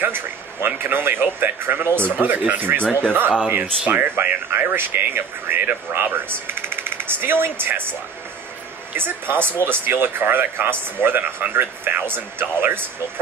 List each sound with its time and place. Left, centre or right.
0.0 s speech: right
2.8 s speech: left
3.1 s speech: right
8.9 s speech: right